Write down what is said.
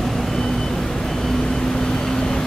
(no speech)